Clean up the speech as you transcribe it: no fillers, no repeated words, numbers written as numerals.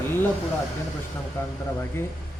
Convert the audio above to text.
ಎಲ್ಲ ಕೂಡ ಅಧ್ಯಯನ ಪ್ರಶ್ನೆ ಮುಖಾಂತರವಾಗಿ.